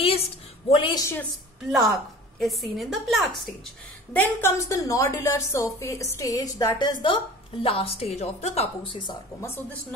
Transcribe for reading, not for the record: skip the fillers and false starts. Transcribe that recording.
Raised violaceous plaque is seen in the plaque stage. Then comes the nodular surface stage, that is the last stage of the Kaposi sarcoma. So this